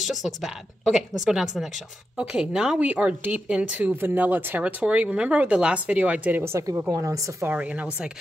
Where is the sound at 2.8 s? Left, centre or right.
Right.